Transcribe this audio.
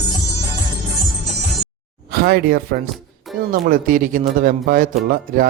Hi dear friends, ഇന്ന് നമ്മൾ എത്തിയിരിക്കുന്നത് വെമ്പായത്തുള്ള